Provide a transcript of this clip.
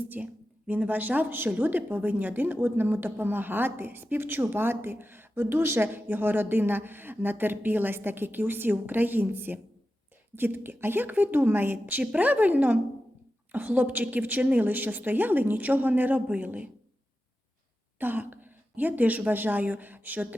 Він вважав, що люди повинні один одному допомагати, співчувати, бо дуже його родина натерпілась, так як і усі українці. Дітки, а як ви думаєте, чи правильно хлопчики вчинили, що стояли, нічого не робили? Так, я теж вважаю, що